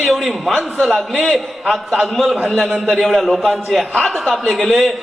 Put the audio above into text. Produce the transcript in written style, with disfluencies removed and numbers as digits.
एवढी माणसं लागली. हा ताजमहल बांधल्यानंतर एवढ्या लोकांचे हात कापले गेले.